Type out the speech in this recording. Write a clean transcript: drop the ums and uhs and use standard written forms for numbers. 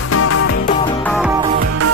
(no speech)